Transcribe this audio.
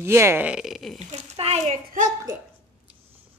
Yay. The fire cooked it.